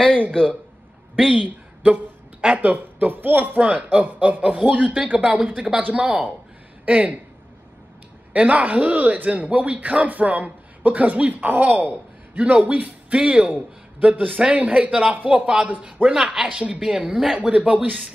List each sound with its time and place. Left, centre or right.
1.3 s a woman's voice: right
3.1 s a man's voice: right
8.3 s a man's voice: right
17.0 s speech: centre
17.4 s a man's voice: right